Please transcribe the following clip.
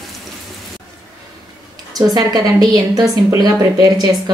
చూసారు కదండి, ఎంతో సింపుల్గా ప్రిపేర్ చేసుకో.